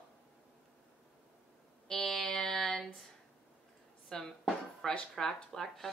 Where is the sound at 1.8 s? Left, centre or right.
Centre.